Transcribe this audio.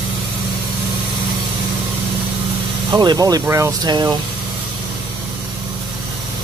Holy moly, Brownstown.